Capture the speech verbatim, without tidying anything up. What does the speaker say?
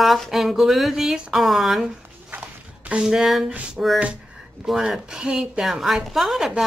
Off and glue these on, and then we're going to paint them. I thought about